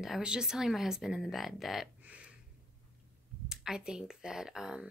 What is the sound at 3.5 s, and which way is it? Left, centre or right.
Speech, centre.